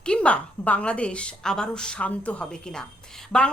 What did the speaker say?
কিংবা বাংলাদেশ আবারও শান্ত হবে কিনা।